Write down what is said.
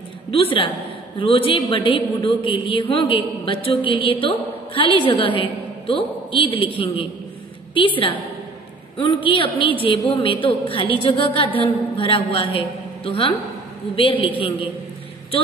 दूसरा, रोजे बड़े बूढ़ों के लिए होंगे, बच्चों के लिए तो खाली जगह है, तो ईद लिखेंगे। तीसरा, उनकी अपनी जेबों में तो खाली जगह का धन भरा हुआ है, तो हम कुबेर लिखेंगे।